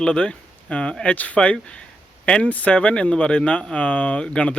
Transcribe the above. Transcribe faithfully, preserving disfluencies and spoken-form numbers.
ഉള്ളത് H five N seven എന്ന് പറയുന്ന ആ, ഗണത്തിൽ.